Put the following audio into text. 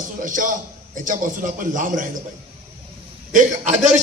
अशा याच्यापासून आपण लांब राहिलं पाहिजे. एक आदर्श.